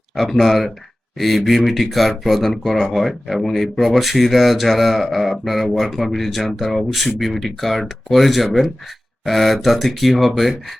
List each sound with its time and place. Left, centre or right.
0.2 s speech: centre